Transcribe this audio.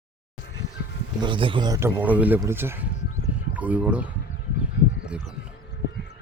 বন্ধুরা দেখুন, একটা বড় বেলে পড়েছে, খুবই বড়। দেখুন।